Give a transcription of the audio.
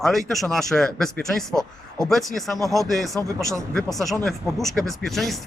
Ale i też o nasze bezpieczeństwo. Obecnie samochody są wyposażone w poduszkę bezpieczeństwa.